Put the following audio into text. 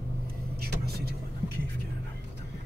چه مسیری اومدم، کیف کردم.